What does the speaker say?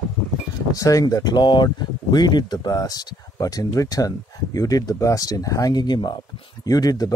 Saying that, Lord, we did the best, but in return, you did the best in hanging him up. You did the